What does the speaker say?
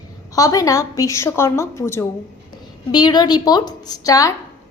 হবে না বিশ্বকর্মা পুজোও। Bureau report, star.